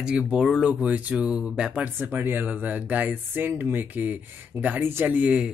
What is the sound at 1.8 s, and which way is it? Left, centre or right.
Speech, right.